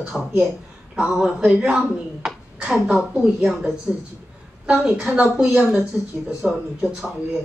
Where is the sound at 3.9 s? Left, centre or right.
Centre.